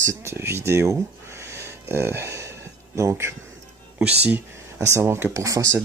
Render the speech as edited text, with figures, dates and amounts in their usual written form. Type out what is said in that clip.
Petite vidéo. Donc, aussi, à savoir que pour faire cette